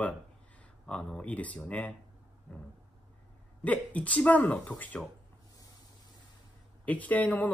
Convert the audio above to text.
いいですよね。うん、で、一番の特徴。液体のもの。